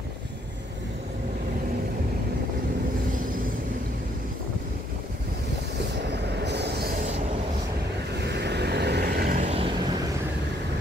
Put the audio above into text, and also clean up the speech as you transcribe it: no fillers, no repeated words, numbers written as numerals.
(no speech)